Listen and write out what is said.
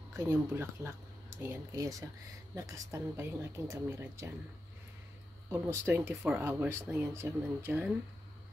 Kanyang bulaklak. Ayan, kaya siya naka-standby ang aking kamera dyan. Almost 24 hours na yan siya nandyan.